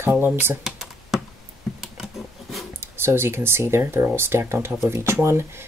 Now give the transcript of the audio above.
Columns. So as you can see there, they're all stacked on top of each one.